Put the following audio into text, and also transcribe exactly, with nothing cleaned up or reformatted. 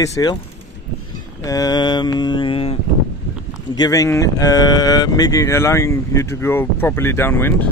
Sail, um, giving, uh, making, allowing you to go properly downwind.